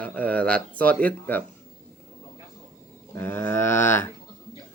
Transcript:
ราดซอสอิดครับ